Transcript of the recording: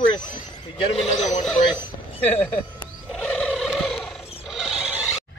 Wrist. Get him another one, brace.